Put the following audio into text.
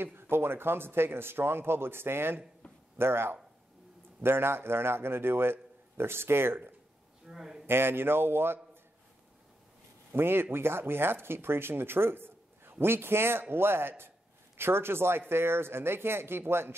But when it comes to taking a strong public stand, they're out. They're not going to do it. They're scared. Right. And you know what? We have to keep preaching the truth. We can't let churches like theirs, and they can't keep letting